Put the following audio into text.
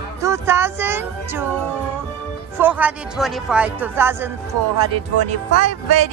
2,000 to 425, 2,425, very.